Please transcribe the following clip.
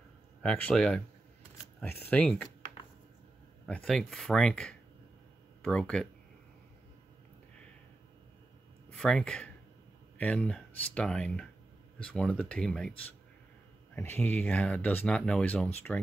Actually, I think Frank broke it. Frank N. Stein is one of the teammates, and he does not know his own strength.